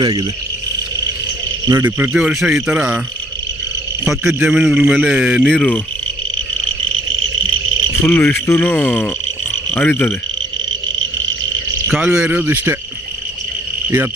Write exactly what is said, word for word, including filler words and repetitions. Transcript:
ಆಗಿದೆ ನೋಡಿ. ಪ್ರತಿ ವರ್ಷ ಈ ಥರ ಪಕ್ಕದ ಜಮೀನುಗಳ ಮೇಲೆ ನೀರು ಫುಲ್ಲು ಇಷ್ಟೂ ಹರಿತದೆ. ಕಾಲುವೆ ಇರೋದು ಇಷ್ಟೇ. ಈ.